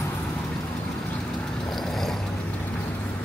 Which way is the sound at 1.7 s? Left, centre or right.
Centre.